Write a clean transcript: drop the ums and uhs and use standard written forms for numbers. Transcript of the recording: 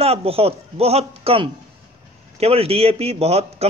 बहुत बहुत कम, केवल DAP बहुत कम।